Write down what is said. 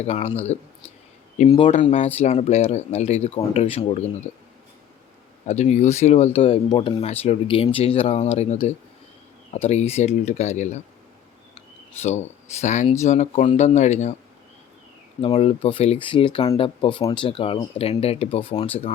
കാണുന്നത്. Important മാച്ചിലാണ് player നല്ല രീതിയിൽ കോൺട്രിബ്യൂഷൻ കൊടുക്കുന്നത്. അതും UCL പോലത്തെ ഇമ്പോർട്ടൻറ്റ് മാച്ചിലൊരു ഗെയിം ചേഞ്ചർ ആവാന്ന് പറയുന്നത് അത്ര ഈസി ആയിട്ടുള്ളൊരു കാര്യമല്ല. സോ സാൻജോനെ കൊണ്ടുവന്നു കഴിഞ്ഞാൽ നമ്മളിപ്പോൾ ഫെലിക്സിൽ കണ്ട പെർഫോമൻസിനേക്കാളും രണ്ടിരട്ടി പെർഫോമൻസ്.